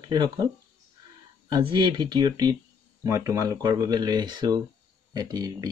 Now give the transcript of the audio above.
ছাত্ৰীসকল, আজি এই ভিডিঅ'টিত মই তোমালোকৰ বাবে লৈ আহিছোঁ এটি।